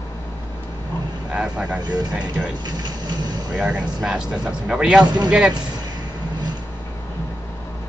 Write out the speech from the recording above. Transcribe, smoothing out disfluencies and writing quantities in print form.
That's not going to do us any good. We are going to smash this up so nobody else can get it.